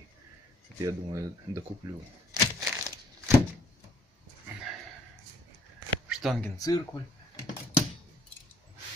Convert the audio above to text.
Это, я думаю, докуплю. Штангенциркуль.